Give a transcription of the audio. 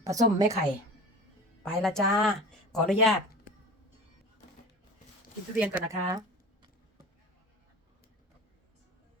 ปลาส้มแม่ไข่ ไปละจ้า ขออนุญาต กินทุเรียนก่อนนะคะ